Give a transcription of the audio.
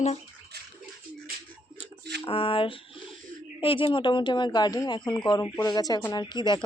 না। আর এই যে মোটামুটি আমার গার্ডেন, এখন গরম পড়ে গেছে, এখন আর কি দেখা।